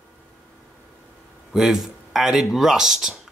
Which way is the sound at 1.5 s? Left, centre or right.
Centre.